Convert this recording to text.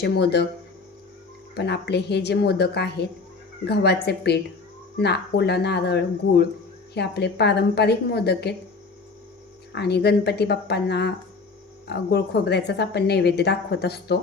मोदक. पण आपले हे जे मोदक आहेत, गव्हाचे पीठ, ओला नारळ, गूळ, हे आपले पारंपरिक मोदक आहेत. आणि गणपती बाप्पांना गुळ खोबऱ्याचाच आपण नैवेद्य दाखवत असतो.